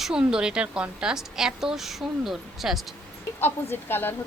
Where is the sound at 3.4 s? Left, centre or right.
Left.